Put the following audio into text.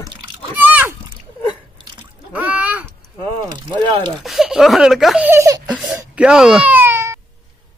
हाँ मजा आ रहा है। ओ लड़का क्या हुआ?